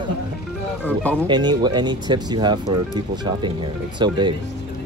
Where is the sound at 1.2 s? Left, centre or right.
Centre.